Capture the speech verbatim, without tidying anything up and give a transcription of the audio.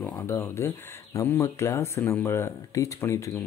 அதாவது நம்ம கிளாஸ் நம்ம டீச் பண்ணிகிட்ருக்கும்.